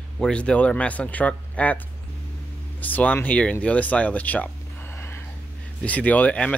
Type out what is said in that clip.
Where is the other Amazon truck at? So I'm here in the other side of the shop. This is the other